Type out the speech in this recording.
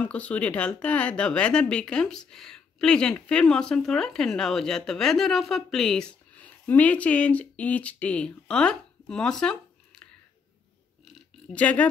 को सूर्य ढलता है, the weather becomes pleasant, फिर मौसम थोड़ा ठंडा हो जाता है। Weather of a place may change each day, और मौसम जगह।